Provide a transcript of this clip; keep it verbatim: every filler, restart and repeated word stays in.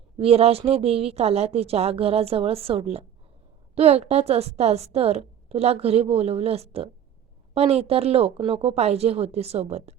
विराजने देविकाला तिच्या घराजवळच सोडलं. तू एकटाच असतास तर तुला घरी बोलवलं असतं, पण इतर लोक नको पाहिजे होते सोबत.